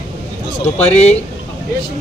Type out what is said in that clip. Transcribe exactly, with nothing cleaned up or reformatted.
दुपारी.